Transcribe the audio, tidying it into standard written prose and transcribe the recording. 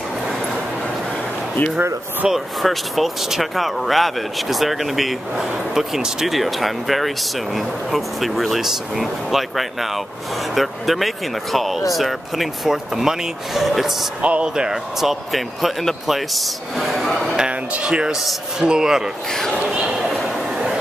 You heard it first, folks. Check out Ravage, because they're going to be booking studio time very soon. Hopefully really soon, like right now. They're making the calls. They're putting forth the money. It's all there. It's all getting put into place. And here's Fluidic.